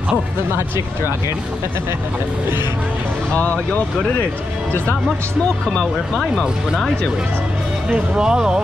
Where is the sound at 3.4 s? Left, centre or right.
Left.